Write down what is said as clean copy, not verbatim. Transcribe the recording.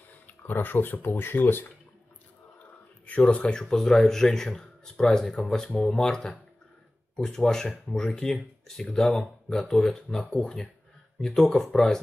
Хорошо все получилось. Еще раз хочу поздравить женщин с праздником 8 марта. Пусть ваши мужики всегда вам готовят на кухне. Не только в праздник.